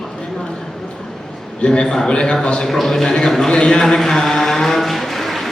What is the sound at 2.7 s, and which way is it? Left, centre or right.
Chant, centre.